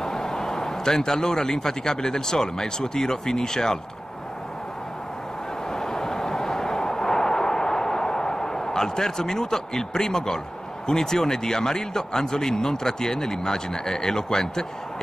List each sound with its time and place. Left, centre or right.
0.0 s a man's voice: centre
5.7 s vehicle: centre
10.9 s a man's voice: centre